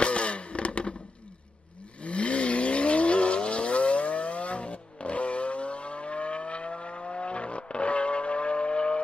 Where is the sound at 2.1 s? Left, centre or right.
Left.